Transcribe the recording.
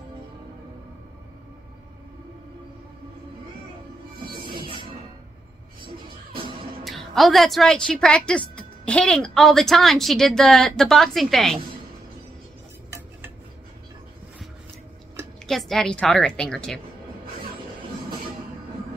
Oh, that's right. She practiced hitting all the time. She did the boxing thing. Guess Daddy taught her a thing or two.